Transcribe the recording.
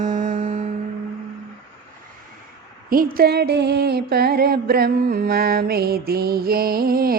ఇతడే పరబ్రహ్మమిదియే.